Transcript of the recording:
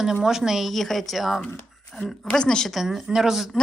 Не можна її геть визначити, не